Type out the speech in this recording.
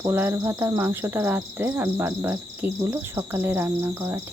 পোলাওয়ের ভাত আর মাংসটা রাত্রে, আর বাদ বাকিগুলো সকালে রান্না করা।